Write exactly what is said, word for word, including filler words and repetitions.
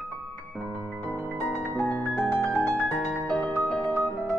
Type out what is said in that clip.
(no speech)